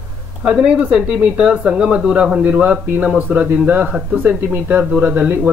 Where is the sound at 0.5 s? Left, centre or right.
Centre.